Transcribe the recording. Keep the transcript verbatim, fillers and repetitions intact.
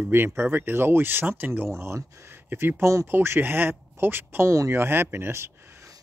Being perfect, there's always something going on. If you postpone your, hap- postpone your happiness,